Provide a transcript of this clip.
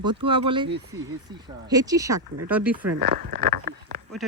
বতুয়া বলে হেঁচি শাক না, এটা ডিফারেন্ট। ওটা।